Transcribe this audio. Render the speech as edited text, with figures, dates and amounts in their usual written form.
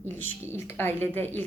İlişki ilk ailede ilk.